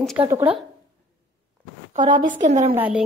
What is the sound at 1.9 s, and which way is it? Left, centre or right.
Speech, centre.